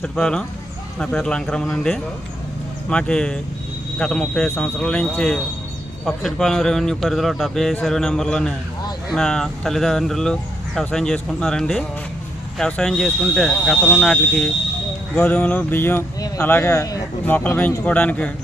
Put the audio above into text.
చిట్టిపాలెం, నా పేరు లంకరమణ అండి. మాకు గత 35 సంవత్సరాల నుంచి పప్పుశెట్టిపాలెం రెవెన్యూ పరిధిలో 75 సర్వే నెంబర్లోనే మా తల్లిదండ్రులు వ్యవసాయం చేసుకుంటున్నారండి. వ్యవసాయం చేసుకుంటే గతంలో నాటికి గోధుమలు, బియ్యం, అలాగే మొక్కలు పెంచుకోవడానికి.